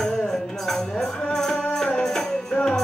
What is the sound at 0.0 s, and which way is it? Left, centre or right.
Music, centre.